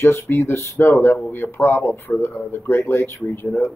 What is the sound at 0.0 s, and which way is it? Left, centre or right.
Speech, left.